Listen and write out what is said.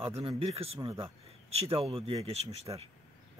Adının bir kısmını da Çidavlu diye geçmişler.